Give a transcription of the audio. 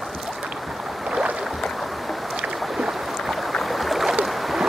(no speech)